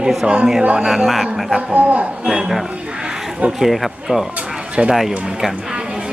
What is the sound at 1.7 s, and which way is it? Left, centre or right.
Speech, right.